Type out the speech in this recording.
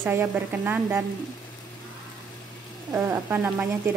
Saya berkenan dan tidak.